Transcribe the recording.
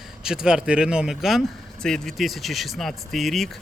Четвертий Renault Megane, це є 2016 рік.